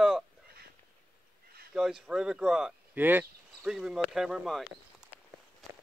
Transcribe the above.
Goes forever, Grant. Yeah. Bring me my camera, mate.